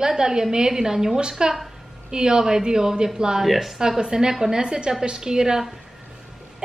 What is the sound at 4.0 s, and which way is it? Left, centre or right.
A woman's voice, right.